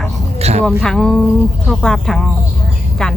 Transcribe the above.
ครับ รวมทั้งโชคลาภทางการ